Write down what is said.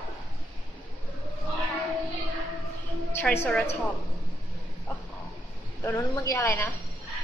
Triceratops ตัวนู้นเมื่อกี้อะไรนะ?